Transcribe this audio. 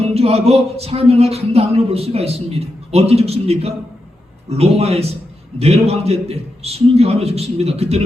경주하고 사명을 감당하는 걸 볼 수가 있습니다. 언제 죽습니까? 로마에서 네로 황제 때 순교하며 죽습니다. 그때는.